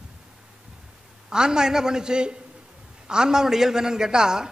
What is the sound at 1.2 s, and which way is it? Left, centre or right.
A man's voice, centre.